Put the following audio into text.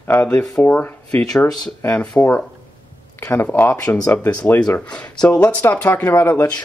The four features and four kind of options of this laser. So let's stop talking about it. Let's